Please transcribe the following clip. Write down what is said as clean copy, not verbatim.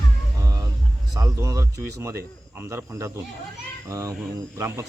साल 2024मध्ये आमदार फंडातून ग्रामपंचायत.